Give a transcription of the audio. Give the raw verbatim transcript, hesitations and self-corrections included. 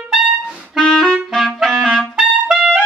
(no speech)